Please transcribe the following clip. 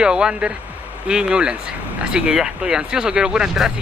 Wander y Ñublense. Así que ya estoy ansioso, quiero puro entrar.